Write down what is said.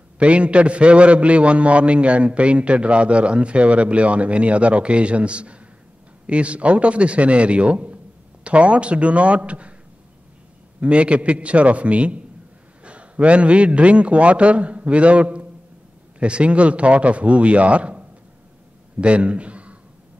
Painted favorably one morning and painted rather unfavorably on many other occasions is out of the scenario. Thoughts do not make a picture of me. When we drink water without a single thought of who we are, then